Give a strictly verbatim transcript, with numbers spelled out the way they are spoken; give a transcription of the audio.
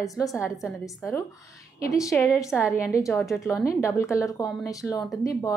ప్రైస్లో శారీస్ అనేది ఇస్తారు. ఇది షేడెడ్ శారీ అండి, జార్జెట్లోనే డబుల్ కలర్ కాంబినేషన్లో ఉంటుంది.